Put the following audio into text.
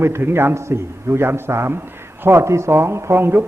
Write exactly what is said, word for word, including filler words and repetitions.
ไม่ถึงญาณสี่อยู่ญาณสามข้อที่สองพองยุบ